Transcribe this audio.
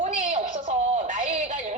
돈이 없어서 나이가.